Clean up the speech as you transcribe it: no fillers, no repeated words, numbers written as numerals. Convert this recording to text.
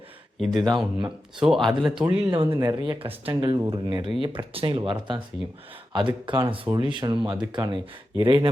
இதுதான் உண்மை. ஸோ அதில் தொழிலில் வந்து நிறைய கஷ்டங்கள், ஒரு நிறைய பிரச்சனைகள் வரத்தான் செய்யும். அதுக்கான சொல்யூஷனும் அதுக்கான இறை.